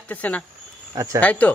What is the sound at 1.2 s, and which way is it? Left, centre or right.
Speech, left.